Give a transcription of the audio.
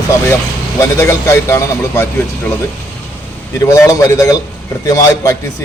സമയം വനിതകൾക്കായിട്ടാണ് നമ്മൾ മാറ്റിവെച്ചിട്ടുള്ളത്. 20ഓളം വനിതകൾ കൃത്യമായി പ്രാക്ടീസ്.